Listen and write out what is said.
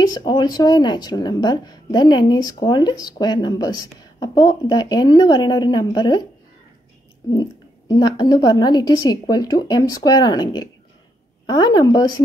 Is also a natural number, then n is called square numbers. അപ്പോൾ the n എന്ന് പറയുന്ന ഒരു number എന്ന് പറഞ്ഞാൽ it is equal to m square ആണെങ്കിൽ ആ നമ്പേഴ്സിനെ.